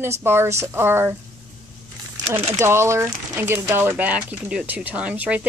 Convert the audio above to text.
Bars are $1 and get $1 back. You can do it 2 times right